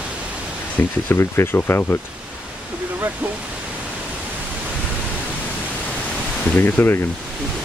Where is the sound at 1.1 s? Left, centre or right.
Left.